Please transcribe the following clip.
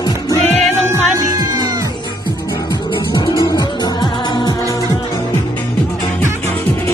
Merong mali.